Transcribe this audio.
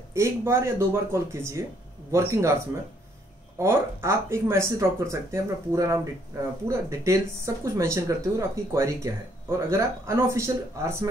एक बार या दो बार कॉल कीजिए वर्किंग आवर्स में, और आप एक मैसेज ड्रॉप कर सकते हैं, अपना पूरा नाम, पूरा डिटेल सब कुछ मेंशन करते हुए और आपकी क्वेरी क्या है। और अगर आप अनऑफिशियल आवर्स में